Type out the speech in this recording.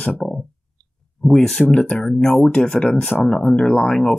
We assume that there are no dividends on the underlying